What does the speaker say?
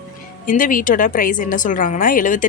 இந்த வீட்டோட ப்ரைஸ் என்ன சொல்கிறாங்கன்னா 78.